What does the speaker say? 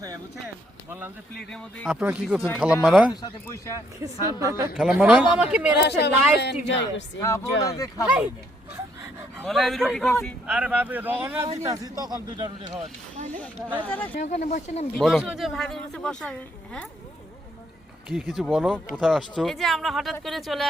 বুঝছেন, বললাম যে প্লেটের মধ্যে আপনারা কি করছেন খালাম্মারা? সাথে পয়সা খালাম্মারা আমাকে মেরে লাইভ টিভি। খাবো না যে খাবো না। বলে আমি রুটি খাচ্ছি। আরে ভাবি, রওনা দিতাছি তখন দুইটা রুটি খাওয়া। বলো। ভাইদের কাছে বসা, হ্যাঁ। কি কিছু বলো, কোথায় আসছো? এই যে আমরা হঠাৎ করে চলে।